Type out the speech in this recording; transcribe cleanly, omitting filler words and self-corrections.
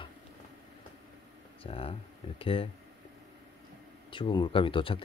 자, 이렇게 튜브 물감이 도착.